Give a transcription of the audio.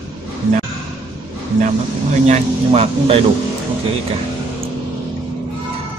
Mình làm nó cũng hơi nhanh nhưng mà cũng đầy đủ, không thiếu gì cả.